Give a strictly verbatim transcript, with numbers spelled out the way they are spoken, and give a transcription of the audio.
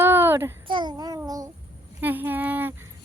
হ্যাঁ।